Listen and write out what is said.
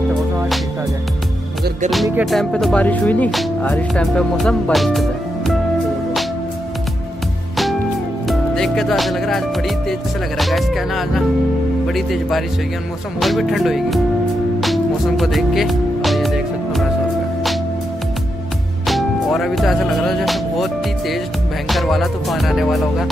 तो मौसम आज ठीक ठाक है, मगर गर्मी के टाइम पे तो बारिश हुई नहीं, और इस टाइम पे मौसम बारिश कर रहा है। देख के तो ऐसा लग रहा है आज बड़ी तेज से लग रहा है गाइस, क्या ना आज ना बड़ी तेज बारिश होगी और मौसम और भी ठंड होएगी मौसम को देख के। और ये देख सकते हो मैं ऐसा हो रहा है। और अभी तो ऐसा लग रहा है जैसे बहुत ही तेज भयंकर वाला तूफान आने वाला होगा।